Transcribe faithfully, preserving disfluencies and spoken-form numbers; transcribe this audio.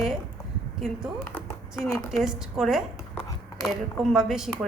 কিন্তু চিনির টেস্ট করে এরকম বা বেশি করে।